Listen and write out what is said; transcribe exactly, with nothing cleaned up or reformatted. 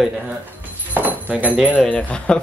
นะฮะ เหมือนกันเด๊ะเลยนะครับ